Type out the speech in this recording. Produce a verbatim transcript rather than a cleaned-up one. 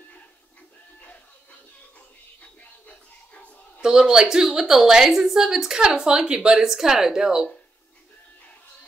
The little like dude with the legs and stuff, it's kind of funky, but it's kind of dope.